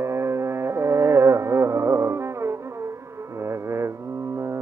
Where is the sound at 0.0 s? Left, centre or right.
Right.